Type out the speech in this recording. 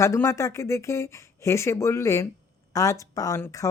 সাধুমা তাকে দেখে হেসে বললেন, আজ পান খাওয়া।